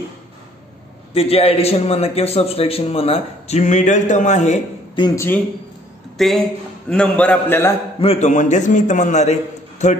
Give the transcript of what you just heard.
त्याची ॲडिशन म्हणा किंवा सबस्ट्रॅक्शन म्हणा, जी मिडल टर्म आहे त्यांची ते नंबर आपल्याला मिळतो. म्हणजेच मी इथं म्हणणार आहे.